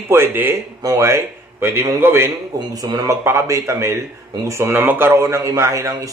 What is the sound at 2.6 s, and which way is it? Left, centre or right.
Speech, right.